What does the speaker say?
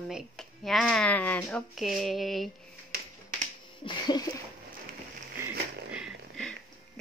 Yan, okay.